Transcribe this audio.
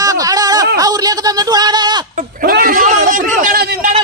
ആ ഉരുളിയൊക്കെ തന്നിട്ട് വാടാ. നിന്നടാ.